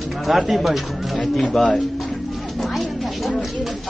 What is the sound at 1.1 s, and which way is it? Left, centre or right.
Speech, centre.